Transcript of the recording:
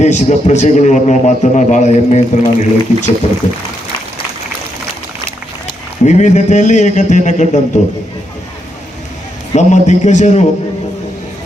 ದೇಶದ ಪ್ರಜೆಗಳು ಅನ್ನೋ ಮಾತನ್ನ ಬಹಳ ಹೆಮ್ಮೆ ಅಂತ ನಾನು ಹೇಳೋಕೆ ಇಚ್ಛೆ ಪಡ್ತೇನೆ. ವಿವಿಧತೆಯಲ್ಲಿ ಏಕತೆಯನ್ನು ಕಂಡಂತು ನಮ್ಮ ದಿಗ್ಗಜರು.